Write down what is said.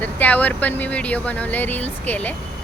तर त्यावर पण मी व्हिडिओ बनवले, रील्स केले.